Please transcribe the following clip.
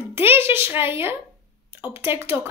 Deze schrijen op TikTok.